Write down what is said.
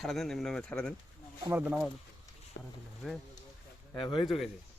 ছাড়া দেন, এমনি এমনি ছাড়া দেন। আমার দেন, আমার দেন। হ্যাঁ, হয়ে তো গেছে।